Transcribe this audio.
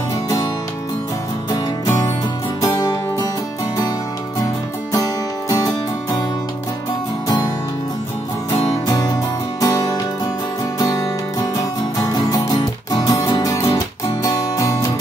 (no speech)